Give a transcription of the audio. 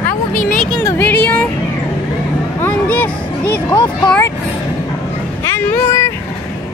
I will be making a video on these golf carts and more.